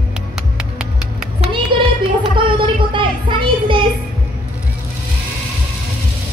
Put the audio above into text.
サニーグループよさこい踊り子隊サニーズです。